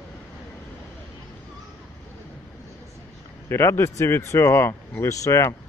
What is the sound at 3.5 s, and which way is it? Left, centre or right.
Speech, left.